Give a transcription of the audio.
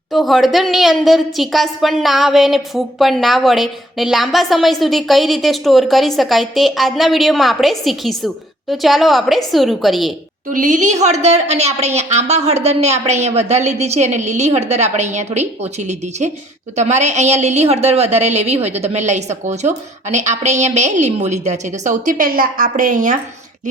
તો હળદરની અંદર ચિકાસ પણ ના આવે અને ફૂગ પણ ના વળે અને લાંબા સમય સુધી કઈ રીતે સ્ટોર કરી શકાય તે આજના વિડીયોમાં આપણે શીખીશું. તો ચાલો આપણે શરૂ કરીએ. તો લીલી હળદર અને આપણે અહીંયા આંબા હળદરને આપણે અહીંયા વધારે લીધી છે અને લીલી હળદર આપણે અહીંયા થોડી ઓછી લીધી છે. તો તમારે અહીંયા લીલી હળદર વધારે લેવી હોય તો તમે લઈ શકો છો. અને આપણે અહીંયા બે લીંબુ લીધા છે. તો સૌથી પહેલાં આપણે અહીંયા